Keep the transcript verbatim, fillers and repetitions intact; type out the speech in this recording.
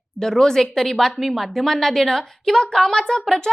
दररोज एकतरी बातमी माध्यमांना देणं किंवा कामाचा प्रचार.